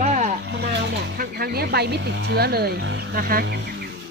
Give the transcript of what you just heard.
ว่ามะนาวเนี่ยทางนี้ใบไม่ติดเชื้อเลยนะคะ